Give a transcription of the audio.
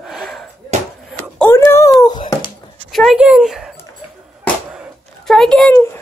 Oh no! Try again. Try again.